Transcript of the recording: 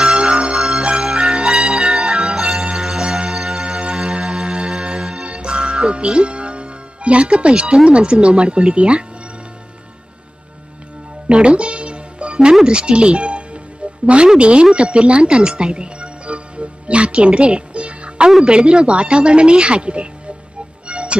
ಗೋಪಿ, ಯಾಕಪ್ಪ ಇಷ್ಟೊಂದು ಮನ್ಸಿಗೆ ನೋವು ಮಾಡ್ಕೊಂಡಿದೀಯಾ? ನೋಡು, ನನ್ನ ದೃಷ್ಟಿಲಿ ವಾಣಿದೇನು ತಪ್ಪಿಲ್ಲ ಅಂತ ಅನಿಸ್ತಾ ಇದೆ. ಯಾಕೆಂದ್ರೆ ಅವಳು ಬೆಳೆದಿರೋ ವಾತಾವರಣನೇ ಹಾಗಿದೆ.